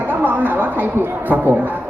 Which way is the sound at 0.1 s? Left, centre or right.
Right.